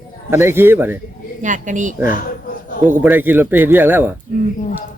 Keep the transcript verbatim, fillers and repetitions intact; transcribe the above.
อันใดขี่บัดนี้ ญาติกันอีก เออกูก็บ่ได้ขี่รถไปเฮ็ดเวียกแล้วว่ะ อืม